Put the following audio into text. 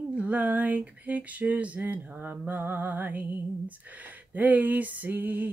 Like pictures in our minds, they see.